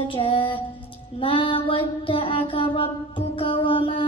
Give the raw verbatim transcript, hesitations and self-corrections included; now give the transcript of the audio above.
ما ودعك ربك وما.